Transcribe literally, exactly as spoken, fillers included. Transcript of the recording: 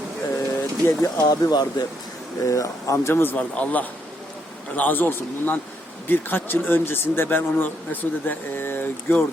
E, diye bir abi vardı. E, amcamız vardı. Allah razı olsun. Bundan birkaç yıl öncesinde ben onu Mesude'de e, gördüm.